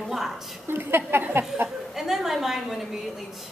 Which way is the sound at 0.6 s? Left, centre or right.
Right.